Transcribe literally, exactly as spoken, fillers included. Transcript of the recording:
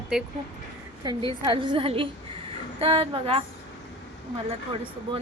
ते खूप थंडी चालू झाली. तर बघा, मला थोडंसं बोल.